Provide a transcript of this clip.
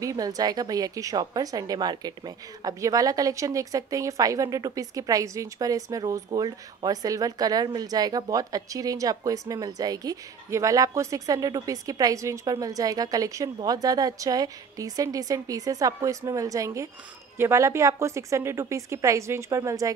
भी मिल जाएगा भैया की शॉप पर संडे मार्केट में। अब ये वाला कलेक्शन देख सकते हैं, ये 500 रुपीज़ की प्राइस रेंज पर है। इसमें रोज़ गोल्ड और सिल्वर कलर मिल जाएगा, बहुत अच्छी रेंज आपको इसमें मिल जाएगी। ये वाला आपको 600 रुपीज़ की प्राइस रेंज पर मिल जाएगा। कलेक्शन बहुत ज़्यादा अच्छा है, decent decent pieces आपको इसमें मिल जाएंगे। ये वाला भी आपको 600 रुपीज़ की प्राइस रेंज पर मिल जाएगा।